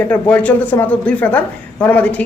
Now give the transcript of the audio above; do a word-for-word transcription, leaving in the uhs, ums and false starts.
এটার বয়স চলতেছে মাত্র দুই ফেদার, নর্মাদি ঠিক।